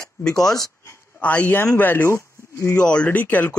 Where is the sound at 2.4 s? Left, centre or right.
Left.